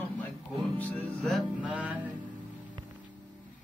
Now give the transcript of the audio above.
My corpses at night.